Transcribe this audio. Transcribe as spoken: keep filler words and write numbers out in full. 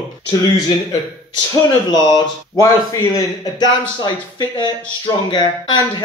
to losing a ton of lard while feeling a damn sight fitter, stronger and